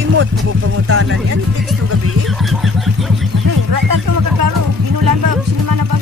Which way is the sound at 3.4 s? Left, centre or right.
Right.